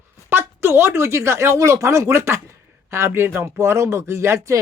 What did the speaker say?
10 ஓட்டு வச்சுருக்கான், எவ்வளோ பணம் கொடுப்பேன் அப்படின்றான். புறம்போக்கு எச்ச.